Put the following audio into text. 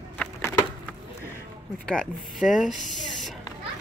We've got this.